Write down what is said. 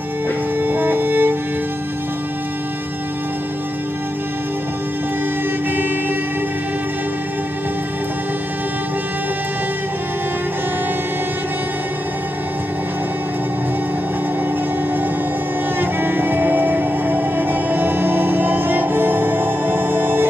(no speech)